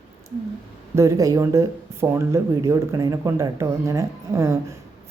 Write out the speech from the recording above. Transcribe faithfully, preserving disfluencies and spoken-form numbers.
ഇതൊരു കൈ കൊണ്ട് ഫോണിൽ വീഡിയോ എടുക്കണതിനെ കൊണ്ടാട്ടോ ഇങ്ങനെ.